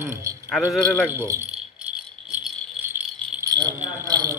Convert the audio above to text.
আরো জোরে লাগবো।